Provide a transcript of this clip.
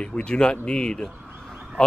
We do not need